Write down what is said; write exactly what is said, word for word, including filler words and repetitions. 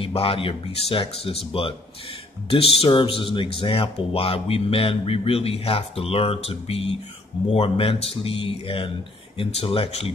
Anybody or be sexist, but this serves as an example why we men, we really have to learn to be more mentally and intellectually.